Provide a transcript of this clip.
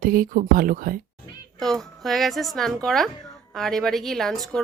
থেকেই খুব ভালো খায়। তো হয়ে গেছে স্নান করা, আর এবারে গিয়ে লাঞ্চ করব।